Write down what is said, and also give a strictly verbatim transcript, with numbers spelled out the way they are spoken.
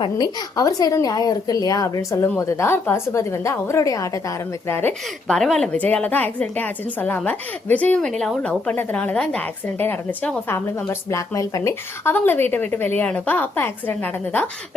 பண்ணி அவர் சைடும் நியாயம் இருக்கு இல்லையா அப்படின்னு சொல்லும் போது தான் பசுபதி வந்து அவருடைய ஆட்டத்தை ஆரம்பிக்கிறாரு. பரவாயில்ல, விஜயால தான் ஆக்சிடென்ட்டே ஆச்சுன்னு சொல்லாம விஜயும் வெண்ணிலாவும் லவ் பண்ணதுனால தான் இந்த ஆக்சிடென்ட்டே நடந்துச்சு. அவங்க family members blackmail பண்ணி அவங்கள வீட்டை விட்டு வெளியே அனுப்ப அப்ப ஆக்சிடென்ட் நடந்துதான்.